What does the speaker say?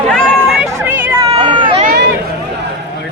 Jai Shriram.